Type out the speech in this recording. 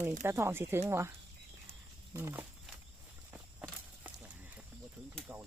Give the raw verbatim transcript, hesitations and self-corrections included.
นี่ตาทองสิถึงวะ อืม บ่ถึงคือเก่า